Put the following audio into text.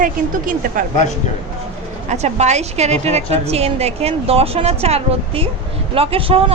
কিন্তু কিনতে পারবেন। 22 ক্যারেট। আচ্ছা, 22 ক্যারেটের একটা চেন দেখেন, 10 আনা 4 রত্তি, লকেট সহ।